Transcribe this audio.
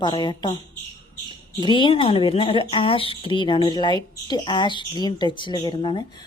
പറയാം കേട്ടോ. ഗ്രീൻ ആണ് വരുന്നത്, ഒരു ആഷ് ഗ്രീൻ ആണ്, ഒരു light ash green ടച്ചിൽ വരുന്നതാണ്.